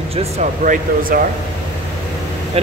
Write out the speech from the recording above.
Just how bright those are. And